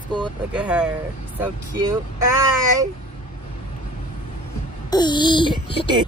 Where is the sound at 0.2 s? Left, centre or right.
Centre.